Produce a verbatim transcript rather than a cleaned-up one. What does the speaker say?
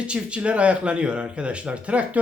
Çiftçiler ayaklanıyor arkadaşlar. Traktör.